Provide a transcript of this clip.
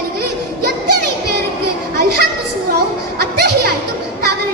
எத்தனை பேருக்கு அல்ஹம்து சூராவும் அத்தஹியாத்தும் தவறு.